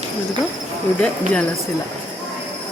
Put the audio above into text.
ఇదిగో ఇదే జలశిల.